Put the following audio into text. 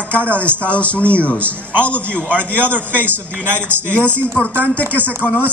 Cara de Estados Unidos. All of you are the other face of the United States. Y es importante que se conozca.